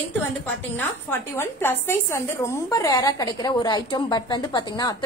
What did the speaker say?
Length வந்து பாத்தீங்கன்னா 41 plus size வந்து ரொம்ப ரேரா கிடைக்கிற ஒரு ஐட்டம். பட் வந்து பாத்தீங்கன்னா.